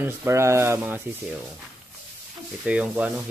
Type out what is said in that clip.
Para mga sisiw. Ito yung ano,